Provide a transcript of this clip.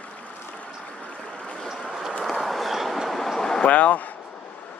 Well,